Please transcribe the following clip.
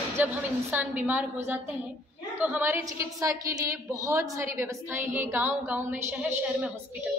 जब हम इंसान बीमार हो जाते हैं तो हमारे चिकित्सा के लिए बहुत सारी व्यवस्थाएं हैं, गांव-गांव में, शहर-शहर में हॉस्पिटल।